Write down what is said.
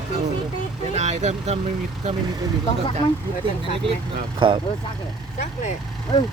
เสียดายถ้าไม่มีโควิด ต้องซักไหม meeting เล็กๆ ครับ เออซักเลย ซักเลย เออ